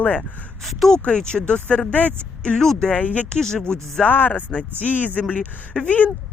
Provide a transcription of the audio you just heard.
Але стукаючи до сердець людей, які живуть зараз на цій землі, він